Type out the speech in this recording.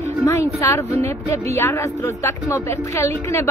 მაინც არ ვნებდები არასდროს დაგთმობ ერთხელ იქნება.